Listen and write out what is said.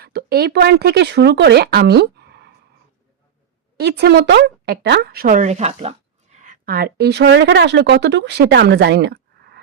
তো এই পয়েন্ট থেকে শুরু করে আমি ইচ্ছে মতো একটা সরলরেখা আঁকলাম। আর এই সরলরেখাটা আসলে কতটুকু সেটা আমরা জানি না।